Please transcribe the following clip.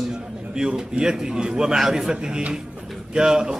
برؤيته ومعرفته.